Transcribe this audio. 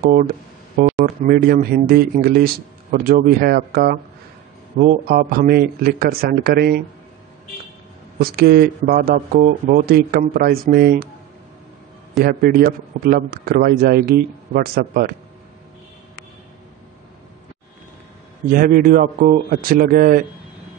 Code और medium Hindi, English और जो भी है आपका, वो आप हमें लिखकर सेंड करें। उसके बाद आपको बहुत ही कम प्राइस में यह PDF उपलब्ध करवाई जाएगी व्हाट्सएप पर। यह वीडियो आपको अच्छी लगे।